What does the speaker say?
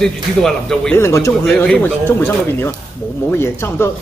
即係知道阿林就會。你另外鍾培生嗰邊點啊？冇乜嘢，差唔多。